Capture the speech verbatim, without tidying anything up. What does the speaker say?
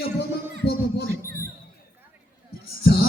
போதுமா? போதும் போதும்.